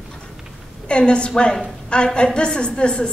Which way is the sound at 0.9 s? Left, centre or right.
Left.